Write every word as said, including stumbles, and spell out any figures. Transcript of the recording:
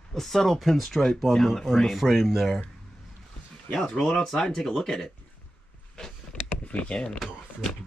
A subtle pinstripe on the, on the Down the frame. frame there. Yeah, let's roll it outside and take a look at it. If we can. Oh, I forgot to